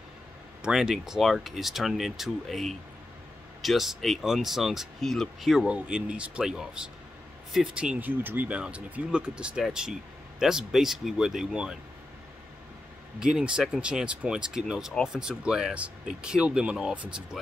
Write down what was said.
Brandon Clarke is turning into a unsung hero in these playoffs. 15 huge rebounds. And if you look at the stat sheet, that's basically where they won. Getting second chance points, getting those offensive glass. They killed them on the offensive glass.